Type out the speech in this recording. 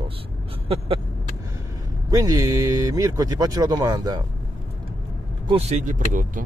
Quindi Mirko, ti faccio la domanda: consigli il prodotto?